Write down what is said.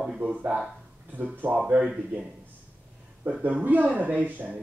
Probably goes back to our very beginnings. But the real innovation in